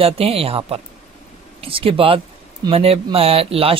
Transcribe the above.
जाते हैं यहाँ पर। इसके बाद मैंने लास्ट।